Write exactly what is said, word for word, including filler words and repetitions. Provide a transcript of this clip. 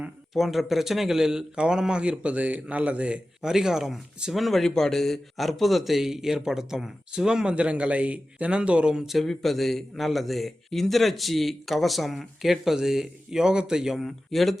போன்ற பிரச்சனைகளில் கவனமாக இருப்பது நல்லது. பரிகாரம்: சிவன் வழிபாடு அற்புதத்தை ஏற்படுத்தும். சிவ மந்திரங்களை தினந்தோறும் செபிப்பது நல்லது. இந்திரட்சி கவசம் கேட்பது யோகத்தையும் எடுத்து.